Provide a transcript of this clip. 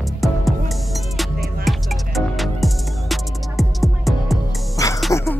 They lassoed at him.